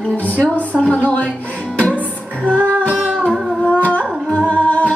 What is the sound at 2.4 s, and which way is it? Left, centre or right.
Music, left.